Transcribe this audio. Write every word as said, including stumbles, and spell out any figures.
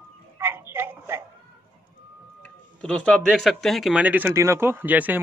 तो दोस्तों आप देख सकते हैं कि मैंने डिश एंटीना को जैसे ही।